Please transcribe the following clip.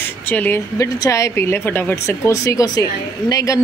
चलिए बेटा चाय पी ले फटाफट से, कोसी कोसी नहीं।